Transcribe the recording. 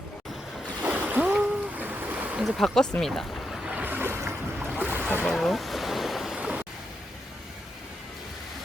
이제 바꿨습니다. 저걸로.